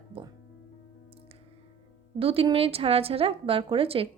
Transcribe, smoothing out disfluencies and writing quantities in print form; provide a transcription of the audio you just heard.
2-3 minute ছাড়া ছাড়া একবার করে চেক।